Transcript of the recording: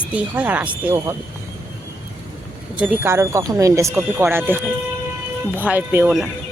আসতেই হয় আর আসতেও হবে। যদি কারোর কখনো এন্ডোস্কোপি করাতে হয়, ভয় পেও না।